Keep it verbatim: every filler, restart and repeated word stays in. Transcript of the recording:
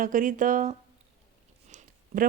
करीत.